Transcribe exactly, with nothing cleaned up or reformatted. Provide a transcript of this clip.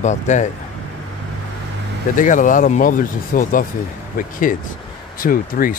About that. That they got a lot of mothers in Philadelphia with kids, two, three,